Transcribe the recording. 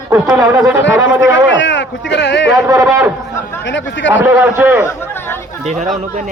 कुस्ती लावण्यासाठी खाड्यामध्ये यावं. त्याचबरोबर आपल्या गावचे.